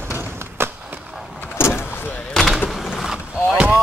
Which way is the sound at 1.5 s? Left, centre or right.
Left.